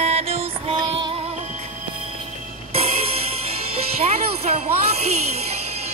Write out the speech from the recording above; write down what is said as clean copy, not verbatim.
Shadows walk. The shadows are walking.